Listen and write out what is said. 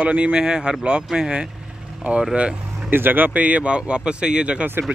Colony में है, हर block में है। और इस जगह पे ये वापस से ये जगह सिर्फ।